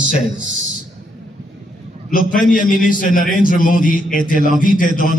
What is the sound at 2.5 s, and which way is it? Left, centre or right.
A man's voice, left.